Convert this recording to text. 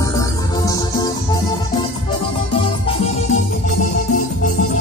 (no speech)